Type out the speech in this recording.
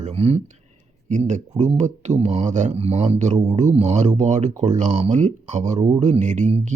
இந்த குடும்பத்து மாந்தரோடு மாறுபாடு கொள்ளாமல் அவரோடு நெருங்கி.